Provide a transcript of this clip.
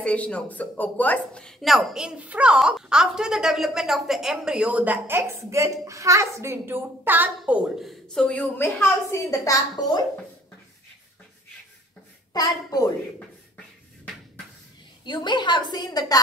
Occurs. Now in frog, after the development of the embryo, the eggs get hatched into tadpole. So you may have seen the tadpole. Tadpole. You may have seen the